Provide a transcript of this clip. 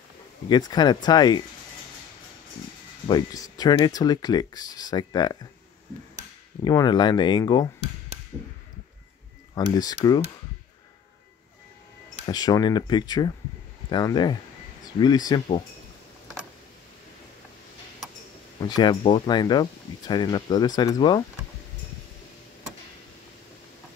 It gets kind of tight, but just turn it till it clicks, just like that. And you want to line the angle on this screw as shown in the picture down there. It's really simple. Once you have both lined up, you tighten up the other side as well.